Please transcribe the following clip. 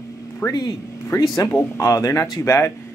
Pretty simple. They're not too bad.